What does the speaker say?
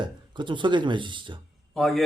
그것 좀 소개 좀 해주시죠. 아, 예.